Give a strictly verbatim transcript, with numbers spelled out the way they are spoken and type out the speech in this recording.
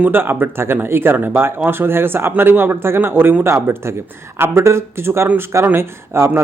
ইমোটা update থাকে না এই কারণে, বা অনেক সময় দেখা গেছে আপনার ইমো আপডেট থাকে না, ওর ইমোটা আপডেট থাকে। আপডেটের কিছু কারণ কারণে আপনার।